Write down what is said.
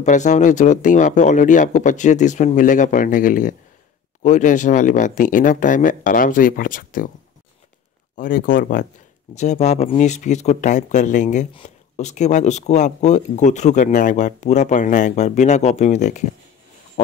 परेशान होने की ज़रूरत नहीं, वहाँ पे ऑलरेडी आपको 25 से 30 मिनट मिलेगा पढ़ने के लिए, कोई टेंशन वाली बात नहीं, इनफ टाइम है, आराम से ये पढ़ सकते हो। और एक और बात, जब आप अपनी स्पीच को टाइप कर लेंगे उसके बाद उसको आपको गो थ्रू करना है, एक बार पूरा पढ़ना है, एक बार बिना कॉपी में देखे।